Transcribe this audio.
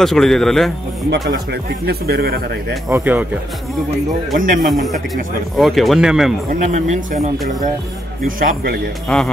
ಕಲರ್ಸ್ಗಳಿದೆ ಇದರಲ್ಲಿ? ತುಂಬ ಕಲರ್ಸ್ಗಳಿದೆ. ಥಿಕ್ನೆಸ್ ಬೇರೆ ಬೇರೆ ಥರ ಇದೆ. ಓಕೆ ಓಕೆ ಇದು ಬಂದು 1 mm ಅಂತ ಥಿಕ್ನೆಸ್ ಬರುತ್ತೆ. Okay, 1 mm. 1 mm means ಏನು ಅಂತ ಹೇಳಿದ್ರೆ ನೀವು ಶಾಪ್ಗಳಿಗೆ.